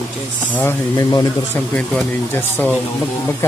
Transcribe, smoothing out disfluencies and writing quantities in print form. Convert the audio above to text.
Inches. Ah, may monitor siyang 21 inches. So, magkano